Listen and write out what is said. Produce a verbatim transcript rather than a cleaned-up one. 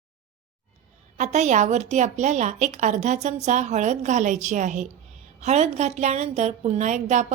आता यावरती आपल्याला एक अर्धा चमचा हळद घालायची आहे. हळद घातल्यानंतर पुन्हा एकदा आपण.